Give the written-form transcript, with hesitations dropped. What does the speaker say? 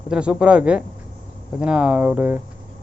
பார்த்தீங்கன்னா சூப்பராக இருக்குது. பார்த்தீங்கன்னா ஒரு.